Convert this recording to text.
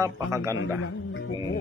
Napakaganda. Kung